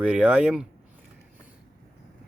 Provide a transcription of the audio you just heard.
Провіряємо.